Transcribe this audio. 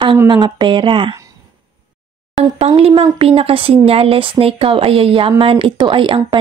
Ang mga pera. Ang panglimang pinakasinyales na ikaw ay yayaman, ito ay ang